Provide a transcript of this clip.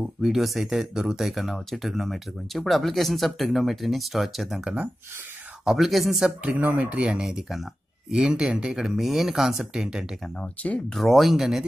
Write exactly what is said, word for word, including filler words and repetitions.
Videos అయితే దొరుకుతాయి కన్నా వచ్చి ట్రిగ్నోమెట్రీ గురించి. ఇప్పుడు అప్లికేషన్స్ ఆఫ్ ట్రిగ్నోమెట్రీని స్టార్ట్ చేద్దాం కన్నా. Applications of trigonometry అనేది కన్నా ఏంటి అంటే ఇక్కడ మెయిన్ కాన్సెప్ట్ ఏంటంటే కన్నా వచ్చి డ్రాయింగ్ అనేది.